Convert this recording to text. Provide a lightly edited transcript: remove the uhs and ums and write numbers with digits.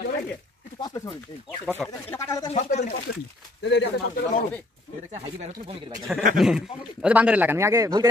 ওই বান্দরের লাগান, আমি আগে ভুল।